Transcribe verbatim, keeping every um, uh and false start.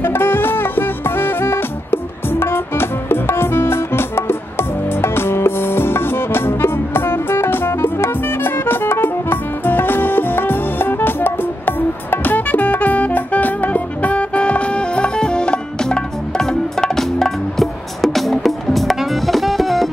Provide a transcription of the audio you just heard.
(no speech)